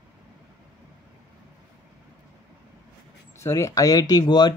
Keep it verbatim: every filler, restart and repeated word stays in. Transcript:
Sorry, I I T Guwahati.